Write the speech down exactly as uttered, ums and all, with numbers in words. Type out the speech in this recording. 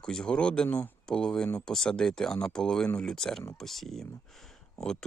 Якусь городину половину посадити, а наполовину люцерну посіємо. От.